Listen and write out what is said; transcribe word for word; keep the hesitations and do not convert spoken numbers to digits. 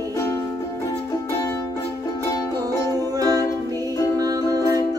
Oh, rock me, mama, like the